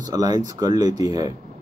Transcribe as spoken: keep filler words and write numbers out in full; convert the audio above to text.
Alliance कर लेती है।